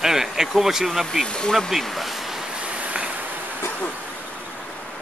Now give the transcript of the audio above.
È come se una bimba, una bimba.